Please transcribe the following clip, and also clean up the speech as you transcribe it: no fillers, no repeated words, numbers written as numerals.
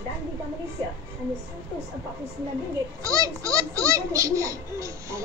Dan Liga Malaysia hanya RM149 saja sebulan.